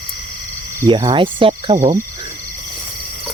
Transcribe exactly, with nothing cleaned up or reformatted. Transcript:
เหยื่อหายแซ่บครับผม